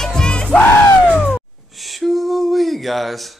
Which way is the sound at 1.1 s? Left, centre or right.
Left.